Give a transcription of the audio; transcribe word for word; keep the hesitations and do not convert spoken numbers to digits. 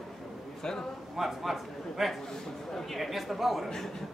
Макс, Макс, Макс, вместо Бауэра.